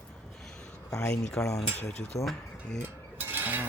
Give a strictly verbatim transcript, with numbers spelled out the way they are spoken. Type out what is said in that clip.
આ નીકળવાનું છે હજુ તો. એ.